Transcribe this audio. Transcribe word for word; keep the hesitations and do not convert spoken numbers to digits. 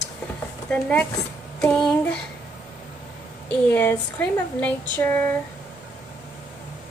The next thing is Creme of Nature.